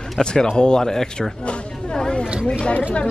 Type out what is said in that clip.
That's got a whole lot of extra.